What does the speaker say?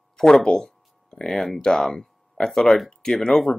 Portable, and I thought I'd give an overview.